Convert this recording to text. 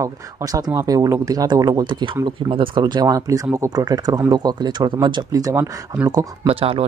और साथ में वहाँ पे वो लोग दिखाते हैं, वो लोग बोलते हैं कि हम लोग की मदद करो जवान, प्लीज़ हम लोग को प्रोटेक्ट करो, हम लोग को अकेले छोड़ के मत जाओ, प्लीज़ जवान हम लोग को बचा लो।